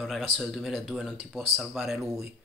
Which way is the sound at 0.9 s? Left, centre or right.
Centre.